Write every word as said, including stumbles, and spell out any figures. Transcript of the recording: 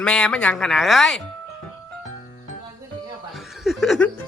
แม่มันยังขนาดเฮ้ย